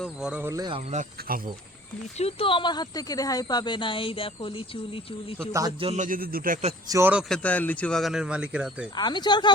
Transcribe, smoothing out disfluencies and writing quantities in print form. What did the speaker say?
বড় হলে আমরা খাবো। লিচু তো আমার হাত থেকে রেহাই পাবে না। এই দেখো লিচু লিচু লিচু। তো তার জন্য যদি দুটো একটা চড়ও খেতে হয় লিচু বাগানের মালিকের হাতে। আমি চর খাবো।